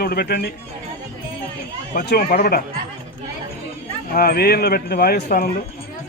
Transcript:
ఒకటి పెట్టండి. పశ్చిమం పడమట వేయంలో పెట్టండి వాయుస్థానంలో.